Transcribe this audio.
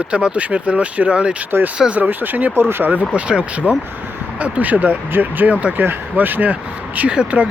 Tematu śmiertelności realnej, czy to jest sens zrobić, to się nie porusza, ale wypłaszczają krzywą, a tu się dzieją takie właśnie ciche tragedie.